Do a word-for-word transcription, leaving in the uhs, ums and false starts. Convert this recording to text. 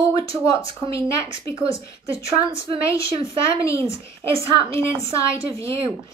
Forward to what's coming next, because the transformation, feminines, is happening inside of you.